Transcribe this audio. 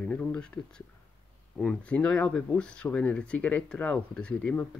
Ich nicht unterstützen. Und sind euch auch bewusst, schon wenn ihr eine Zigarette raucht, das wird immer